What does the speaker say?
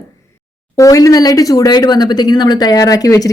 oil നല്ലതായിട്ട് ചൂടായിട്ട് വന്നപ്പോഴത്തേക്കിനും നമ്മൾ തയ്യാറാക്കി വെച്ചിരിക്കുന്ന